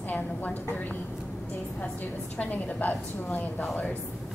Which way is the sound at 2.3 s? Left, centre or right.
Left.